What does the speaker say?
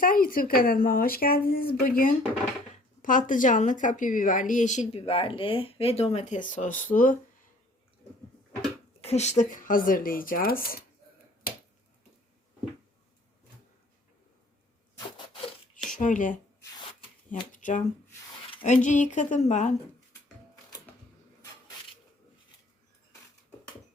YouTube kanalıma hoş geldiniz. Bugün patlıcanlı, kapya biberli, yeşil biberli ve domates soslu kışlık hazırlayacağız. Şöyle yapacağım. Önce yıkadım ben.